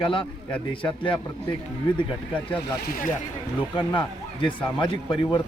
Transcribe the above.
या देशातल्या प्रत्येक विविध घटकाच्या जातीतल्या लोकांना जे सामाजिक परिवर्तन.